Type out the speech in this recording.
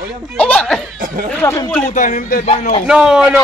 Oh, what? You drop him two times, him dead by now. No, no.